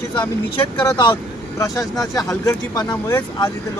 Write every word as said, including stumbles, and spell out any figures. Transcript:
आम्ही निषेध करत आहोत. प्रशासनाच्या हलगर्जीपणामुळेच आज इथे.